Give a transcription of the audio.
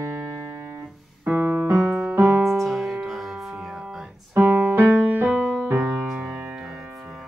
1, 2, 3, 4, 1. 2, 3, 4.